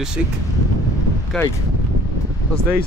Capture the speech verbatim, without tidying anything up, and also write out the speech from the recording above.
Dus ik... Kijk, dat is deze.